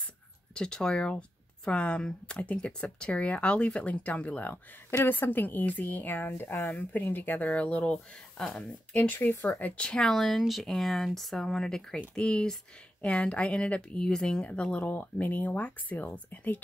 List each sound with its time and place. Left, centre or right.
0.6 s speech: centre
8.9 s speech: left
9.8 s speech: centre
10.1 s speech: centre; by 16.6 s left